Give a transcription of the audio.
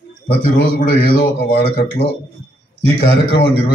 ప్రతిరోజు కూడా ఏదో ఒక వాడకట్లో ఈ కార్యక్రమం.